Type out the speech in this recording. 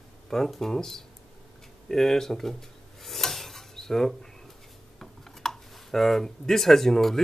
Buttons. Yeah, something. So this has, you know,